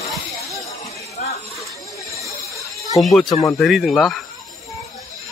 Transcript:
கொம்பு வச்ச மான் தெரியுதுங்களா?